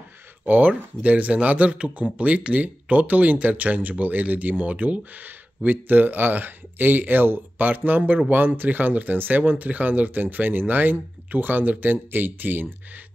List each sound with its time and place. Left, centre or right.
0.5 s speech: right
7.6 s speech: right